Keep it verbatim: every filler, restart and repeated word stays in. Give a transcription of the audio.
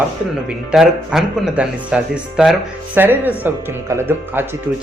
వార్తలను వింటారు. అనుకున్న దాన్ని సాధిస్తారు. శరీర సౌఖ్యం కలదు. ఆచితూచి.